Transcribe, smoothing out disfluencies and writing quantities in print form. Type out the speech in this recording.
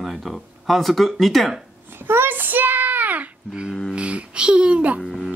ないと。反則2点。おっしゃー。いいんだ。